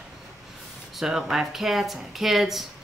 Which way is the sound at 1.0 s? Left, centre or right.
Centre.